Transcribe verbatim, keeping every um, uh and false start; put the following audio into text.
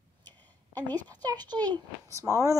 And these pots are actually smaller.